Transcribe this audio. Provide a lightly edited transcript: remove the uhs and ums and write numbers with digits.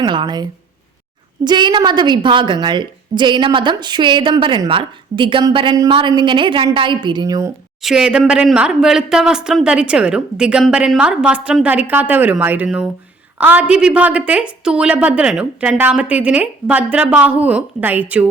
ാണ്. ജൈനമത വിഭാഗങ്ങൾ. ജൈനമതം ശ്വേതാംബരന്മാർ, ദിഗംബരന്മാർ എന്നിങ്ങനെ രണ്ടായി പിരിഞ്ഞു. ശ്വേതാംബരന്മാർ വെളുത്ത വസ്ത്രം ധരിച്ചവരും ദിഗംബരന്മാർ വസ്ത്രം ധരിക്കാത്തവരുമായിരുന്നു. ആദ്യ വിഭാഗത്തെ സ്ഥൂലഭദ്രനും രണ്ടാമത്തേതിനെ ഭദ്രബാഹുവും നയിച്ചു.